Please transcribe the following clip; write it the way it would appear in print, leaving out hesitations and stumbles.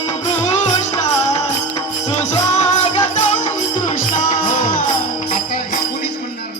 कृष्णा, सुस्वागतम कृष्णा. आता हे कोणीच म्हणणार.